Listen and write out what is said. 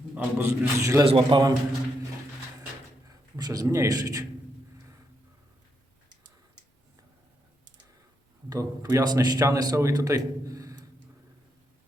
Albo źle złapałem. Muszę zmniejszyć. To tu jasne ściany są i tutaj.